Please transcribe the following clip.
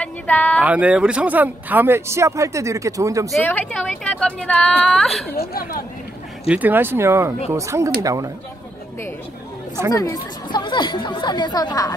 합니다. 아, 네. 우리 성산 다음에 시합할 때도 이렇게 좋은 점수. 네, 화이팅하고 1등 할 겁니다. 1등 하시면 그 상금이 나오나요? 네. 상금. 성산에서 다.